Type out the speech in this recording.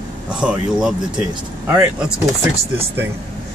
Oh, you'll love the taste. All right, let's go fix this thing.